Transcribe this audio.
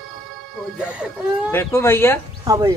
हो जाता। देखो भैया। हाँ भैया।